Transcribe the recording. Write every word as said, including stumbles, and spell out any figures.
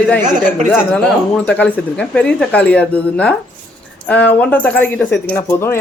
தான் என்கிட்ட இருந்தது, அதனால நான் மூணு தக்காளி சேர்த்துருக்கேன். பெரிய தக்காளியாக இருந்ததுன்னா ஒன்றரை தக்காளி கிட்ட சேர்த்திங்கன்னா போதும்.